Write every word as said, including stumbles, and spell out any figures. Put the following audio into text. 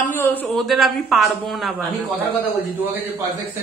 আমি ওদের আমি পারবো না বানাতে। আমি কথার কথা বলছি, তোমাকে যে পারফেকশন।